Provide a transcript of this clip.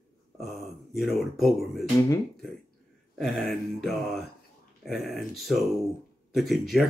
You know what a pogrom is? Mm-hmm. Okay. And so the conjecture.